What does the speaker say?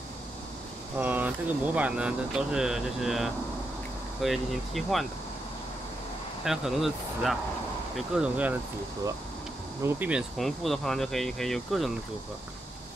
这个模板呢，这都是就是可以进行替换的。它有很多的词啊，有各种各样的组合。如果避免重复的话，就可以有各种的组合。